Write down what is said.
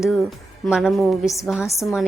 మనము విశ్వాసం.